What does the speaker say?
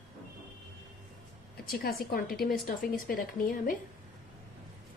अच्छी खासी क्वांटिटी में स्टफिंग इस पे रखनी है हमें।